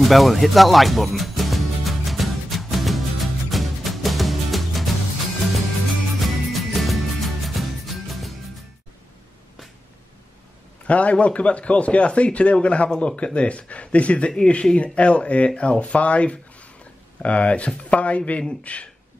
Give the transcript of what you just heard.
Bell and hit that like button. Hi, welcome back to Kolsky RC. Today we're going to have a look at this. This is the Eachine LAL5. It's a 5-inch